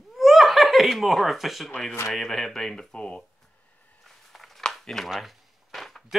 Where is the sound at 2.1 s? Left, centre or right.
Centre.